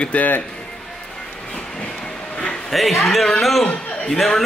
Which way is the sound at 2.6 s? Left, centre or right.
Centre.